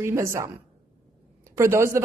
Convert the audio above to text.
Extremism. For those of